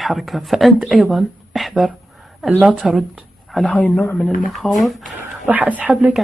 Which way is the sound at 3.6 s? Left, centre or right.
Left.